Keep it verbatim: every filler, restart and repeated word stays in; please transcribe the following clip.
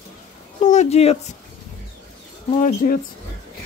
Молодец. Молодец.